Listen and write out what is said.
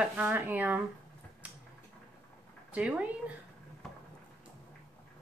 I am doing.